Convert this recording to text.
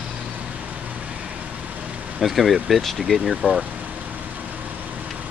It's going to be a bitch to get in your car.